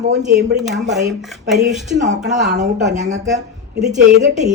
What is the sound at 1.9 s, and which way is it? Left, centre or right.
Speech, right.